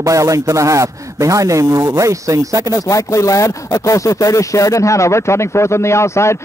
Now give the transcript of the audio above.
By a length and a half. Behind him, racing second is Likely Lad. A closer third is Sheridan Hanover. Trotting fourth on the outside.